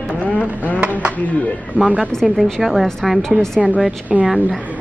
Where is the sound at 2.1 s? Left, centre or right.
Centre.